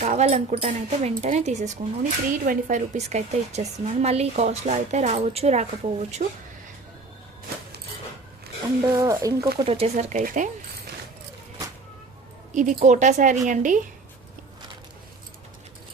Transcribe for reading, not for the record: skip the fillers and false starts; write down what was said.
కావాలనుకుంటానైతే వెంటనే తీసేసుకోండి. 325 రూపీస్కి అయితే ఇచ్చేస్తున్నాను. మళ్ళీ ఈ కాస్ట్లో అయితే రావచ్చు, రాకపోవచ్చు. అండ్ ఇంకొకటి వచ్చేసరికి అయితే ఇది కోటా శారీ అండి.